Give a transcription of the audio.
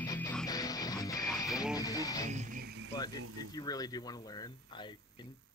But if you really do want to learn, I can.